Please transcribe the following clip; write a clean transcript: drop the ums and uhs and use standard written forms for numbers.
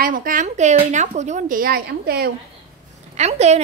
Đây một cái ấm kêu inox cô chú anh chị ơi, ấm kêu. Ấm kêu.